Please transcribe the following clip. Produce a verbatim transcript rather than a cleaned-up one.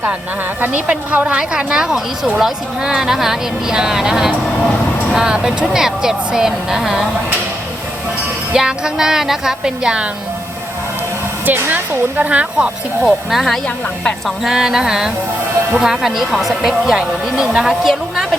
กันนะคะ คันนี้เป็นเพลาท้ายคันหน้าของ อีซู หนึ่งร้อยสิบห้า นะคะ เอ็น พี อาร์ นะคะ อ่าเป็นชุดแหนบ เจ็ด เซนนะคะ ยางข้างหน้านะคะเป็นยาง เจ็ดห้าศูนย์ กระทะขอบ สิบหก นะคะ ยางหลัง แปดสองห้า นะคะ ลูกค้าคันนี้ของสเปคใหญ่นิดนึงนะคะ เกียร์ลูกหน้าเป็น